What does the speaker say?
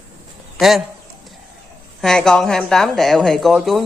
Ha. Hai con 28 triệu thì cô chú.